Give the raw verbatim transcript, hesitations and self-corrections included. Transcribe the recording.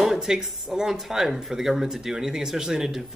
It takes a long time for the government to do anything, especially in a